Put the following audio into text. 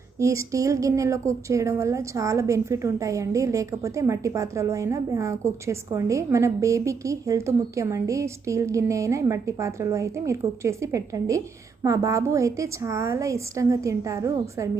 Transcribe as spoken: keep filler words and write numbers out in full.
ఈ స్టీల్ గిన్నెలో కుక్ చేయడం వల్ల చాలా బెనిఫిట్ ఉంటాయండి. లేకపోతే మట్టి పాత్రలో అయినా కుక్ చేసుకోండి. మన బేబీకి హెల్త్ ముఖ్యమండి. స్టీల్ గిన్నె అయినా మట్టి పాత్రలో అయితే మీరు కుక్ చేసి పెట్టండి. మా బాబు అయితే చాలా ఇష్టంగా తింటారు. ఒకసారి.